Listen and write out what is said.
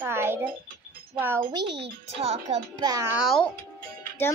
While we talk about the